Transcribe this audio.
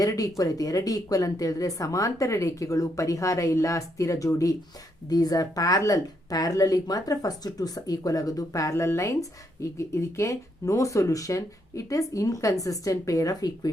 ಎರಡು ಈಕ್ವಲ್ ಐತೆ. ಎರಡು ಈಕ್ವಲ್ ಅಂತ ಹೇಳಿದ್ರೆ ಸಮಾಂತರ ರೇಖೆಗಳು, ಪರಿಹಾರ ಇಲ್ಲ, ಸ್ಥಿರ ಜೋಡಿ. These are parallel. ಪ್ಯಾರಲಲಿಗೆ ಮಾತ್ರ first to equal ಆಗೋದು. ಪ್ಯಾರಲಲ್ ಲೈನ್ಸ್ ಈಗ ಇದಕ್ಕೆ no solution. It is inconsistent pair of equation.